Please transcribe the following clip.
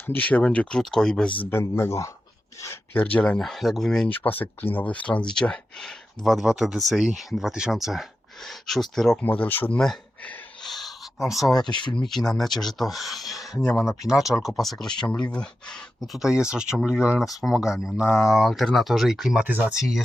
Dzisiaj będzie krótko i bez zbędnego pierdzielenia. Jak wymienić pasek klinowy w Transicie 2.2 TDCi 2006 rok, model 7. Tam są jakieś filmiki na necie, że to nie ma napinacza, tylko pasek rozciągliwy. No tutaj jest rozciągliwy, ale na wspomaganiu. Na alternatorze i klimatyzacji.